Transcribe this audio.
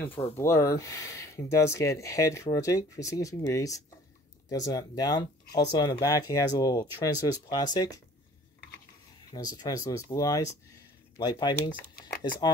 For Blurr, he does get head rotate 360 degrees. Does it up and down. Also on the back, he has a little translucent plastic. There's a translucent blue eyes, light pipings. His arm.